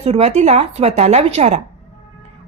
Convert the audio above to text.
सुरुवातीला स्वतःला विचारा.